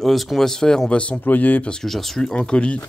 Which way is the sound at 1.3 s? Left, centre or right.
Left.